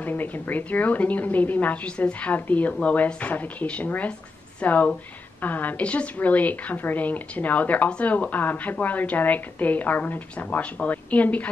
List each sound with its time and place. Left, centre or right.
0.0 s a woman's voice: left